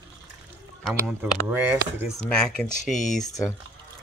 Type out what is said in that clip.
I want the rest of this mac and cheese to